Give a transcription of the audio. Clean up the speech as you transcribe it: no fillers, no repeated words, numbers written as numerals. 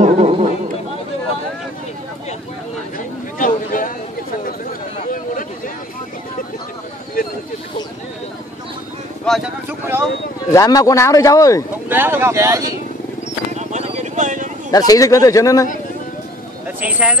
Dám mặc quần áo đây cháu ơi. Đặt sĩ dịch lên từ trên lên đây.